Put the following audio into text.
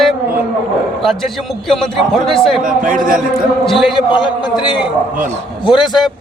राज्याचे मुख्यमंत्री फडणवीस साहेब, जिल्ह्याचे पालकमंत्री गोरे साहेब.